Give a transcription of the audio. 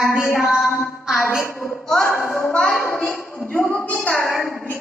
गांधीधाम, आदिपुर और गोपालपुरी उद्योगों के कारण।